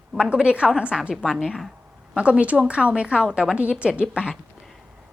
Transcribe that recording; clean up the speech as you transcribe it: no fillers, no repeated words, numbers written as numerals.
มันก็ไม่ได้เข้าทั้ง 30 วันเนี่ยค่ะ มันก็มีช่วงเข้าไม่เข้า แต่วันที่ 27 28